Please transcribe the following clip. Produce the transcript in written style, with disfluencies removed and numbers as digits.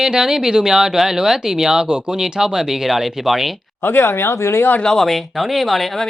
ဒဏ်သင့်ပြည်သူများအတွက်လိုအပ်သည်များကိုကူညီထောက်ပံ့ပေးခဲ့တာလည်းဖြစ်ပါတယ်။ဟုတ်ကဲ့ပါခင်ဗျာ၊ဗီဒီယိုလေးကဒီလောက်ပါပဲ။နောက်နေ့မှာလည်း MMA